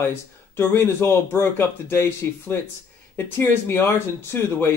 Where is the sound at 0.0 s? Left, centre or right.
Left.